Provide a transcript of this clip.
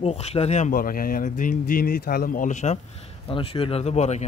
O'qishlari ham bor ekan, ya'ni diniy ta'lim olish ham mana shu yerlarda bor ekan.